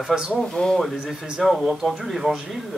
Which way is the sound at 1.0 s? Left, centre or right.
Centre.